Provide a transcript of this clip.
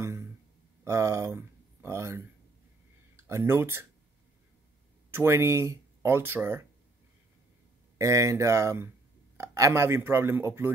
A Note 20 Ultra, and I'm having problem uploading.